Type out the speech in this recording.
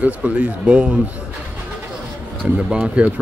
This police bones in the back here.